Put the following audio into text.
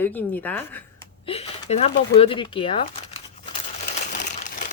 여기입니다. 그래서 한번 보여드릴게요.